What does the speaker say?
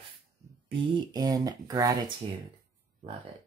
Be in gratitude. Love it.